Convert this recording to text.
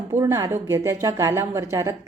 संपूर्ण आरोग्य त्याच्या गालांवरच्या रक्त.